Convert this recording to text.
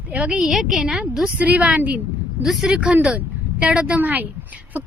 हे बघा, एक आहे ना, दुसरी बांधीन, दुसरी खंदन, तेवढं दम आहे. फक्त.